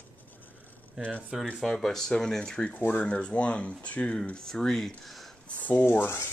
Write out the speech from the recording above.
Yeah, 35 by 70 and 3/4, and there's 1, 2, 3, 4.